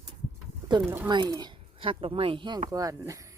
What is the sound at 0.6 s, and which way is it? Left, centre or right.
Speech, centre.